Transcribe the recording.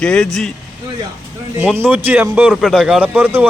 KG 380 ഉറുപ്പ്യ. കടപ്പുറത്ത്.